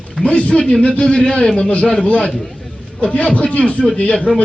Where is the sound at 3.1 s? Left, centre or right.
Left.